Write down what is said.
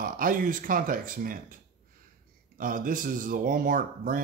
I use contact cement. This is the Walmart brand.